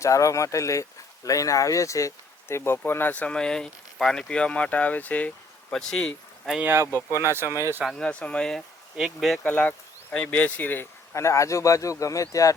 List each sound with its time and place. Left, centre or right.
0.0 s speech: left; by 5.3 s centre
5.7 s speech: centre
6.6 s speech: right
7.9 s speech: centre
9.0 s speech: centre
9.4 s speech: centre; by 12.5 s left